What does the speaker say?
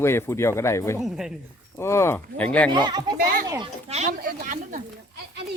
เว้ยผู้เดียวก็ได้เว้ย โอ้แข็งแรงเนาะ แม่ทำไอ้หลานนั่นน่ะ อันนี้